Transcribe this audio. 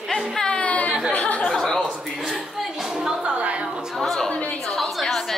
嗨，没想到我是第一组。对，你好早来哦。超早。那边有饮料跟。